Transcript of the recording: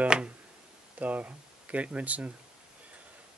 Da Geldmünzen.